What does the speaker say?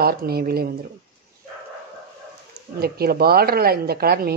Dark நேவிலே வந்துடும். இந்த கீழே பார்டரில் இந்த கலர்.